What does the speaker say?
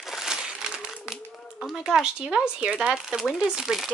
Oh my gosh, do you guys hear that? The wind is ridiculous.